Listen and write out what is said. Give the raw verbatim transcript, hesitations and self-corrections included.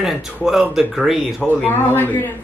twelve degrees, holy Tomorrow, moly.